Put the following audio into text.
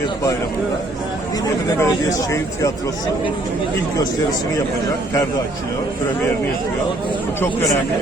Bayramı'nda Edirne Belediyesi Şehir Tiyatrosu ilk gösterisini yapacak. Perde açıyor, premierini yapıyor. Bu çok önemli.